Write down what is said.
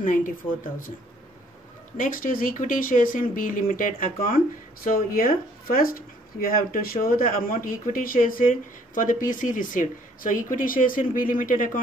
94,000. Next is equity shares in B Limited account. So here first you have to show the amount equity shares in for the PC received. So equity shares in B Limited account.